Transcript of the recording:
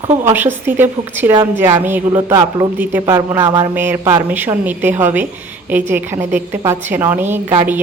খুব অস্বস্তিতে ভুগছিলাম যে আমি এগুলো তো আপলোড দিতে পারবো না, আমার মেয়ের পারমিশন নিতে হবে। এই যে এখানে দেখতে পাচ্ছেন অনেক গাড়ি।